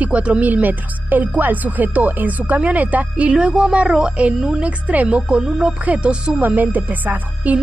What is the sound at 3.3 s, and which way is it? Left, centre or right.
A woman's voice, centre.